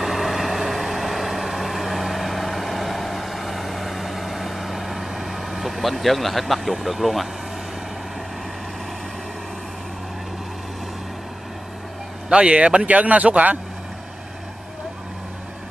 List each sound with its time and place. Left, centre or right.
0.0 s vehicle: centre
12.3 s speech: right